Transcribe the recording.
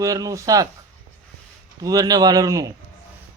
તુવેરનું શાક, તુવેરને વાલરનું.